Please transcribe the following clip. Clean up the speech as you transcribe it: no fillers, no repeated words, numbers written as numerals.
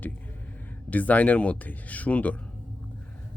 ডিজাইনের মধ্যে সুন্দর।